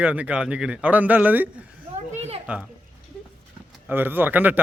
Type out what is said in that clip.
കളഞ്ഞിക്കണ്. അവിടെ എന്താ ഉള്ളത്? ആ, വെറുതെ തുറക്കണ്ടട്ടാ.